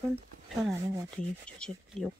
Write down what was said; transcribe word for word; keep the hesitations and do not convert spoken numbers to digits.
편 아닌 것 같아. 이 조직.